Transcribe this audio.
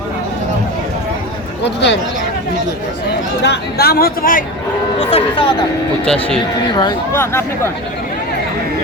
কত দাম? দাম হচ্ছে ভাই 85 চাওয়া দাম। 85। ভাই। কোন আপনি কোন?